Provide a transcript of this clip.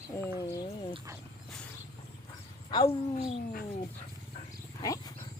เอา เอ๊ะ